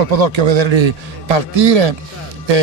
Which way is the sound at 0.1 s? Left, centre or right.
Right.